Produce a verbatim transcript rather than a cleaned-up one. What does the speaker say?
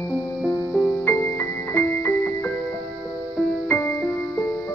(no speech)